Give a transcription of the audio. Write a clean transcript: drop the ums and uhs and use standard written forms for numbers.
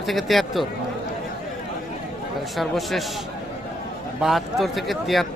থেকে 73, তাহলে সর্বশেষ 72 থেকে 73।